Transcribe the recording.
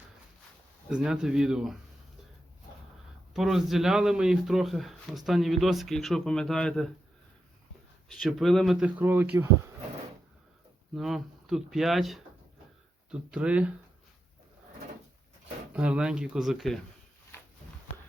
Зняти відео. Порозділяли ми їх трохи. Останні відосики, якщо ви пам'ятаєте, щепили ми тих кроликів. Ну, тут 5, тут 3. Гарненькі козаки.